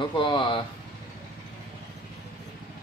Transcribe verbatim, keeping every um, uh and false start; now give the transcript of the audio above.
Nó có.